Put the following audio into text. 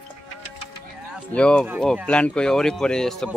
यो प्लान्टको यो वरिपरि यस्तो।